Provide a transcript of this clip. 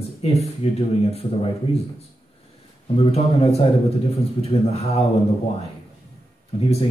If you're doing it for the right reasons. And we were talking outside about the difference between the how and the why. And he was saying,